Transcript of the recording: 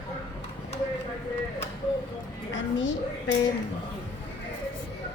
อันนี้เป็น